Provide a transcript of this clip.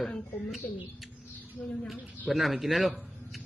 อันคมมันเป็น หน่วยยาว เปิดน้ำให้กินได้ลูก